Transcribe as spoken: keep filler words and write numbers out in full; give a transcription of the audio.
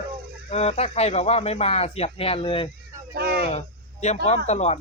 เออถ้าใครแบบว่าไม่มาเสียบแทนเลย เออ เตรียมพร้อมตลอด